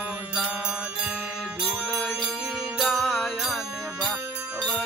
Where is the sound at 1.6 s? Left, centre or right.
Centre.